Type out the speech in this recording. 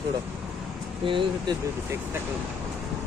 Sudah. Ini.